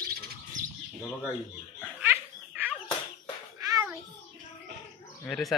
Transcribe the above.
मेरे साथ।